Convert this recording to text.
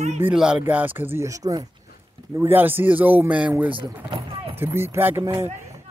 You beat a lot of guys because of your strength. We got to see his old man wisdom. To beat Packerman,